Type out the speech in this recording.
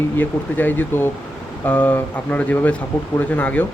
ইয়ে করতে চাইছি। তো আপনারা যেভাবে সাপোর্ট করেছেন আগেও।